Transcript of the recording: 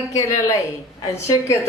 केलेला आहे आणि शक्यतो.